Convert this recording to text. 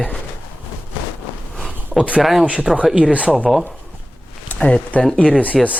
Otwierają się trochę irysowo. Ten irys jest